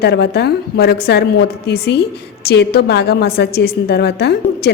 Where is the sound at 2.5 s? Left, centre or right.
Left.